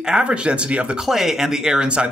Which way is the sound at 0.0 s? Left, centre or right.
Right.